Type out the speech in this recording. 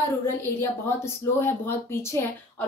Rural area बहुत slow है, बहुत पीछे है और।